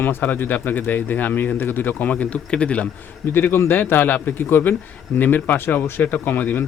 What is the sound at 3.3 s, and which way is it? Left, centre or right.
Speech, left.